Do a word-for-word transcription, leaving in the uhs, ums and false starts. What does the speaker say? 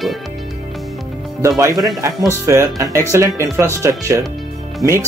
The vibrant atmosphere and excellent infrastructure makes